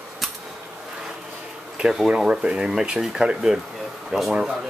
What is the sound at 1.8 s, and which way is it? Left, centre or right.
Speech, centre.